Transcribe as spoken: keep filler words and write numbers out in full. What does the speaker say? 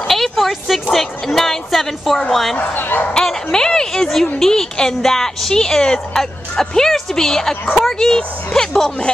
eight four six six nine seven four one. And Mary is unique in that she is a, appears to be a Corgi Pit Bull mix.